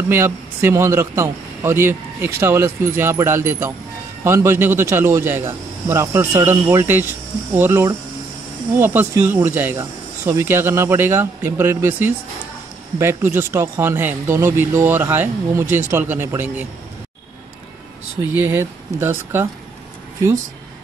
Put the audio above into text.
मैं अब same horn रखता हूँ और ये एक्स्ट्रा वाला फ्यूज़ यहाँ पर डाल देता हूँ, हॉर्न बजने को तो चालू हो जाएगा, और after sudden voltage overload वो वापस फ्यूज़ उड़ जाएगा। सो अभी क्या करना पड़ेगा, temporary basis back to जो स्टॉक हॉर्न है दोनों भी लो और हाई वो मुझे इंस्टॉल करने पड़ेंगे। सो ये है 10 का फ्यूज़।